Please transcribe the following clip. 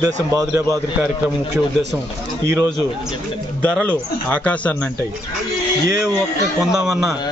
ఉద్దేశం బాదుడే బాదుడు కార్యక్రమం ముఖ్య ఉద్దేశం ఈరోజు ధరలు ఆకాశాన్ని అంటాయి. ఏ ఒక్క కొందామన్నా.